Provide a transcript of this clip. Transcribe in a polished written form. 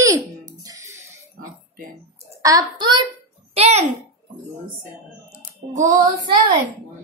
Up 10. Up 10. Go 7. Go 7.